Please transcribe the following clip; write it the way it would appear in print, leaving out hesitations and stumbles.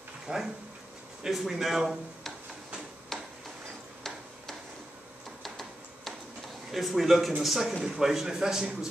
Okay? If we look in the second equation, if S equals